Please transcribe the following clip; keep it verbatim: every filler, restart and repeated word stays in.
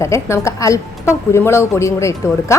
നമുക്ക് അല്പം കുരുമുളക് പൊടിയും കൂടെ ഇട്ട് കൊടുക്കാം.